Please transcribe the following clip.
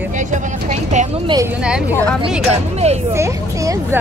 E a Giovana ficar em pé no meio, né, amiga? Amiga, no meio. Certeza.